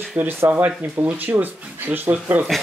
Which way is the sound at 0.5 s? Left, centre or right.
Right.